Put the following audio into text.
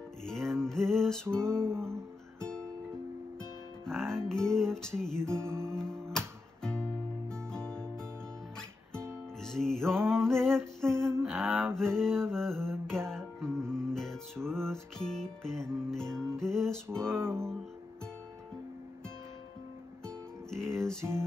In this world I give to you is the only thing I've ever gotten that's worth keeping in this world is you.